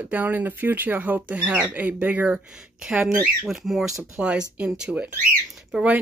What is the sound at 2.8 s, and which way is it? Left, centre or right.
Speech, centre.